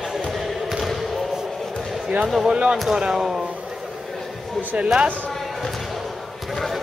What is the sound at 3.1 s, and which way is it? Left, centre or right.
Speech, centre.